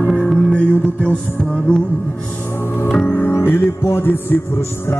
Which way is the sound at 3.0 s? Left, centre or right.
Left.